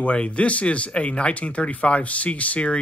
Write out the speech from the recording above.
Anyway, this is a 1935 C-Series.